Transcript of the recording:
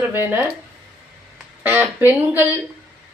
வேணும். பெண்கள்.